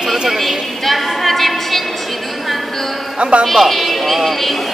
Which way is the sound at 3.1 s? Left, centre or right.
Right.